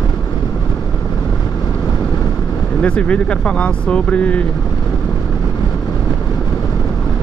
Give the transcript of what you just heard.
E nesse vídeo eu quero falar sobre